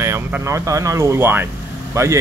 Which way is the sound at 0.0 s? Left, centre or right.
Right.